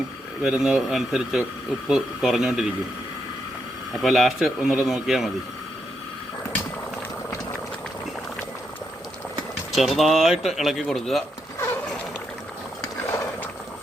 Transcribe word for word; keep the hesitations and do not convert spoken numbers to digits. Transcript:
വരുന്ന അനുസരിച്ച് ഉപ്പ് കുറഞ്ഞുകൊണ്ടിരിക്കും. അപ്പോൾ ലാസ്റ്റ് ഒന്നുകൂടെ നോക്കിയാൽ മതി. ചെറുതായിട്ട് ഇളക്കി കൊടുക്കുക.